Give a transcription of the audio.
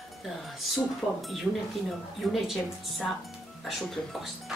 Supom junetinom, junećem sa šupljom kosti.